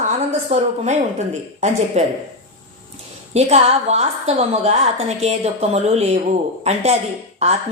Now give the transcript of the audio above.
ఆనంద స్వరూపమై ఉంటుంది అని చెప్పారు. ఇక వాస్తవముగా అతనికి ఏ దుఃఖములు లేవు అంటే అది ఆత్మ.